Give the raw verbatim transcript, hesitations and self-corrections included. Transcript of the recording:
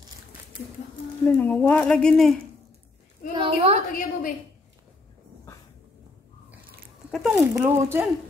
Wala, nangawa lagi ni. Mga giwa tagya be. Katong blue dyan.